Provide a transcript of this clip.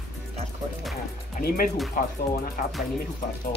การ์ดโค้ดทั้งหมด อันนี้ไม่ถูกถอด soul นะครับใบนี้ไม่ถูกถอด soul.